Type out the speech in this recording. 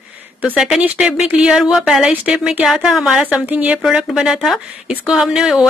तो second step भी clear हुआ। पहला स्टेप में क्या था हमारा, समथिंग ये प्रोडक्ट बना था, इसको हमने OH।